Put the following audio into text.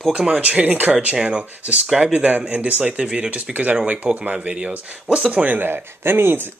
Pokemon trading card channel, subscribe to them, and dislike their video just because I don't like Pokemon videos. What's the point of that? That means